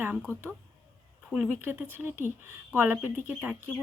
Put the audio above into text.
দাম কত? ফুল বিক্রেতা ছেলেটি গোলাপের দিকে তাকিয়ে।